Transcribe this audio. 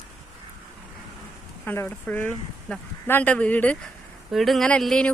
കണ്ടോ, ഇവിടെ ഫുള്ളും ഇതാണ് കേട്ടോ വീട്. വീട് ഇങ്ങനെ അല്ലേനു.